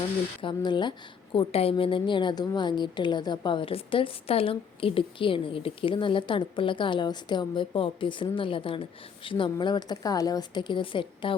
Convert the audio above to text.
നിൽക്കാം എന്നുള്ള കൂട്ടായ്മ തന്നെയാണ് അതും വാങ്ങിയിട്ടുള്ളത്. അപ്പോൾ അവരുടെ സ്ഥലം ഇടുക്കിയാണ്. ഇടുക്കിയിൽ നല്ല തണുപ്പുള്ള കാലാവസ്ഥയാകുമ്പോൾ പോപ്പീസിനും നല്ലതാണ്. പക്ഷെ നമ്മളിവിടുത്തെ കാലാവസ്ഥയ്ക്ക് ഇത് സെറ്റാവും.